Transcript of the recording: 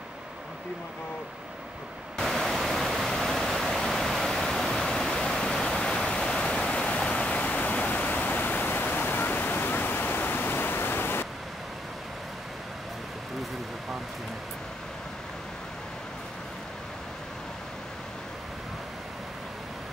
On firma do... Се кружили за памтиме.